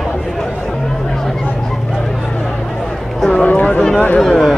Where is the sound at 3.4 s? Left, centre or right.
Left.